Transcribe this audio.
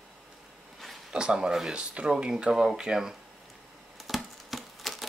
To samo robię z drugim kawałkiem.